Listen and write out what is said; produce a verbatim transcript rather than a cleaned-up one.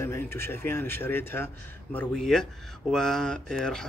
ما أنتم شايفين أنا شريتها مروية، وراح.